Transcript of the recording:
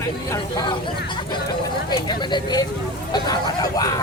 ไม่ได้บิน